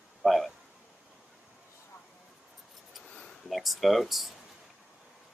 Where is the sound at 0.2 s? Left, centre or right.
Centre.